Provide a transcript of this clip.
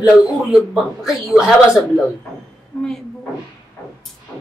Bilowday uur iyo baqay iyo waxyaabahaasaa bilowday. May, bo.